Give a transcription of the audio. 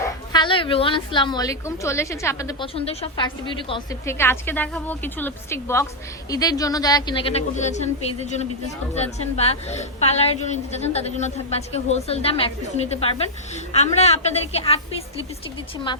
Hello everyone, আসসালামু আলাইকুম। চলে এসেছে আপনাদের পছন্দের সব ফার্সি বিউটি কনসেপ্ট থেকে। আজকে দেখাবো কিছু লিপস্টিক বক্স। ঈদের জন্য যারা কেনাকাটা করতে যাচ্ছেন, পেজের জন্য বিজনেস করতে যাচ্ছেন বা পার্লারের জন্য নিতে যাচ্ছেন, তাদের জন্য থাকবে আজকে হোলসেল দাম, এক পিস নিতে পারবেন। আমরা আপনাদেরকে 8 পিস লিপস্টিক দিচ্ছি মাত্র।